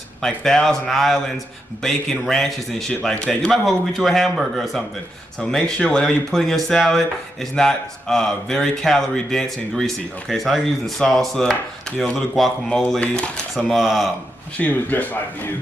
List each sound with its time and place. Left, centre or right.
0.2 s speech: centre
5.4 s speech: centre
13.0 s speech: centre
13.6 s speech: centre
14.6 s speech: left